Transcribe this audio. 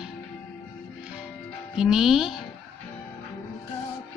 Ini.